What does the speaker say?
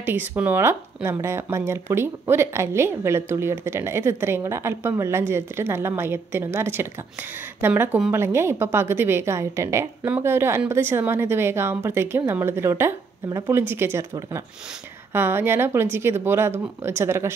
ടീസ്പൂണോളം നമ്മുടെ മഞ്ഞൾപ്പൊടിയും ഒരു അല്ലി വെളുത്തുള്ളി എടുത്തിട്ടുണ്ട്. ഇത് ഇത്രയും കൂടെ അല്പം വെള്ളം ചേർത്തിട്ട് നല്ല മയത്തിനൊന്ന് അരച്ചെടുക്കാം. നമ്മുടെ കുമ്പളങ്ങ ഇപ്പോൾ പകുതി വേഗമായിട്ടുണ്ട്. നമുക്ക് ഒരു 50% ഇത് വേഗമാകുമ്പോഴത്തേക്കും നമ്മളിതിലോട്ട് നമ്മുടെ പുളിഞ്ചിക്ക ചേർത്ത് കൊടുക്കണം. ഞാൻ പുളിഞ്ചിക്ക ഇതുപോലെ അതും ചതുര.